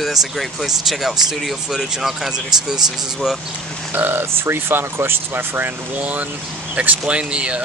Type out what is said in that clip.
That's a great place to check out studio footage and all kinds of exclusives as well. Three final questions, my friend. One, explain the